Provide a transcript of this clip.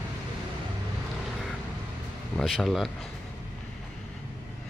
Macha Allah.